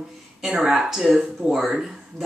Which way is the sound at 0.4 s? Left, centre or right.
Centre.